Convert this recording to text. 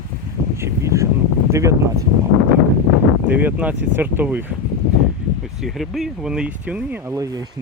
Чи більше, ну, 19, мабуть, так. 19 сортових. Ось ці гриби, вони їстівні, але я їх